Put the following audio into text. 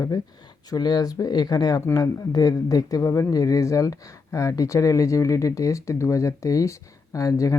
চলে আসবে। এখানে আপনাদের দেখতে পাবেন যে result teacher eligibility test 2023, যেখানে।